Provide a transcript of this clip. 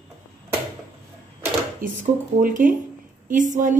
इसको खोल के इस वाली।